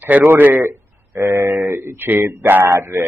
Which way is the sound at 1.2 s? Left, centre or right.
Right.